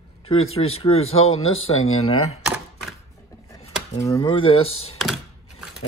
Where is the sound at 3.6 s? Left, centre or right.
Centre.